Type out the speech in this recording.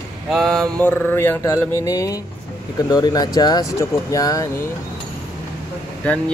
Mur yang dalam ini dikendorin aja secukupnya ini. Dan